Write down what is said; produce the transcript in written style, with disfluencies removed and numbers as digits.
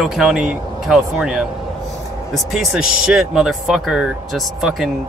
County, California. This piece of shit motherfucker just fucking